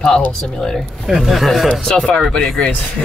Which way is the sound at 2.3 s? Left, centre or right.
Left.